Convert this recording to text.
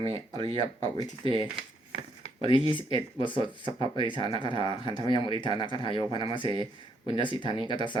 Me ariyappavedite. บทที่ 21 บทสวดสัพพปัตติทานคาถา Handa mayaṃ pattidānagāthāyo bhaṇāma se. Puññassidāni katassa